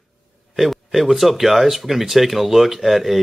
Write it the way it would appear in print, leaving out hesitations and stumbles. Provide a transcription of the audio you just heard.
Hey, what's up guys? We're going to be taking a look at a